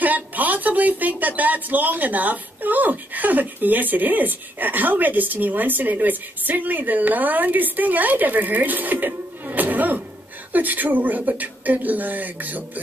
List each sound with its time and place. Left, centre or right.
0.0 s speech: right